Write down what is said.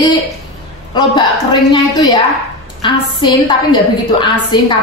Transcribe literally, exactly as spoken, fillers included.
Lobak keringnya itu ya asin, tapi nggak begitu asin.